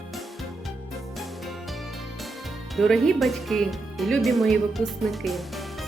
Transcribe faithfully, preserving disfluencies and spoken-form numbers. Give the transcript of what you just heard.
Дорогі батьки і любі мої випускники!